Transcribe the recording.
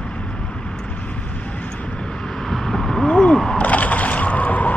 Ooh.